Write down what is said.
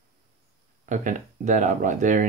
Open that up right there.